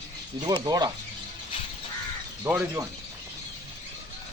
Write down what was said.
ఇదిగో దూడ, దూడ ఇదిగోండి.